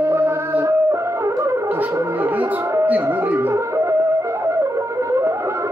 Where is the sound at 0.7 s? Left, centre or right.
Right.